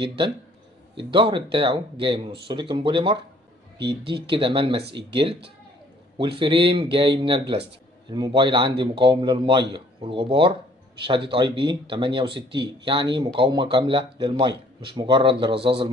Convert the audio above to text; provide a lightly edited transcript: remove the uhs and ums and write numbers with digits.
جدا. الظهر بتاعه جاي من السيليكون بوليمر، بيديك كده ملمس الجلد، وال frame جاي من البلاستيك. الموبايل عندي مقاوم للمية والغبار بشهادة IP 68، يعني مقاومة كاملة للمية، مش مجرد لرذاذ.